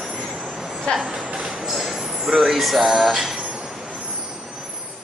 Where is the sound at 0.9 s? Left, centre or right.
Left.